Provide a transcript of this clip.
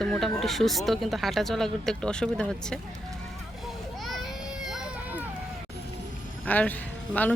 মোটামুটি সুস্থ, কিন্তু হাঁটা চলা করতে একটু অসুবিধা হচ্ছে। আর মানুষ।